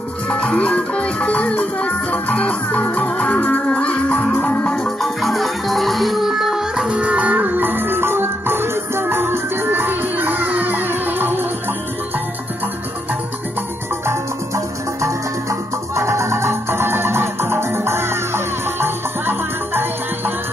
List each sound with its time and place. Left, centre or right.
0.3 s music: centre
4.7 s music: centre; by 11.4 s right
14.0 s music: right